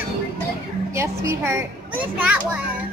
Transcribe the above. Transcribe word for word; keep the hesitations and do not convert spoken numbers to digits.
Yes, sweetheart. What is that one?